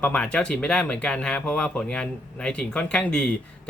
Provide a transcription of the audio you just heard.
ประมาทเจ้าถิ่นไม่ได้เหมือนกันฮะเพราะว่าผลงานในถิ่นค่อนข้างดี